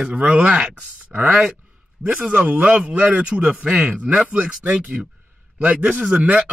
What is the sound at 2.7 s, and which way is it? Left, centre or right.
A man's voice, right.